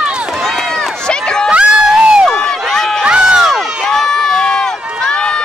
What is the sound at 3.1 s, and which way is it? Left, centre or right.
Crowd, centre.